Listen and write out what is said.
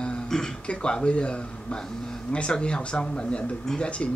Kết quả bây giờ bạn ngay sau khi học xong bạn nhận được những giá trị.